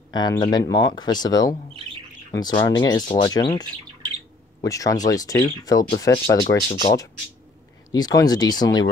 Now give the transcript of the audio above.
And the mint mark for Seville. And surrounding it is the legend, which translates to Philip V by the grace of God. These coins are decently